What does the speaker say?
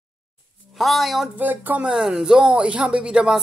Hi und willkommen. So, ich habe wieder was.